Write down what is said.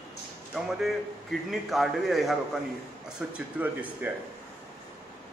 त्यामध्ये किडनी काढली आहे ह्या लोकांनी असं चित्र दिसते आहे.